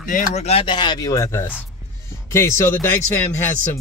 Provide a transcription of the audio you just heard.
Today, we're glad to have you with us. Okay, so the Dyches fam has some